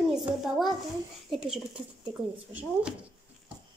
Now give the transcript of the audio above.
Niezły bałagan. Lepiej, żeby tata tego nie słyszał.